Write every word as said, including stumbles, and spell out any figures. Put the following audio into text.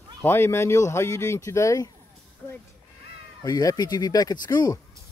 Hi Emmanuel, how are you doing today? Good. Are you happy to be back at school?